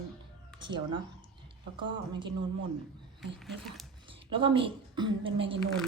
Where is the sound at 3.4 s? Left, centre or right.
Centre.